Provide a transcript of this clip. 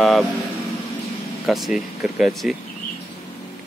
Kasih gergaji.